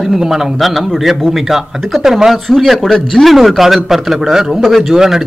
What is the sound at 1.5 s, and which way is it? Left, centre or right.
Speech, centre.